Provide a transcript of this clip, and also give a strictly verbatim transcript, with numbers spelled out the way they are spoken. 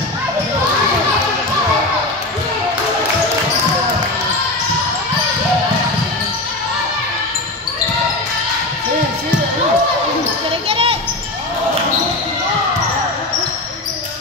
Sí, sí, ahí. Get it, get it.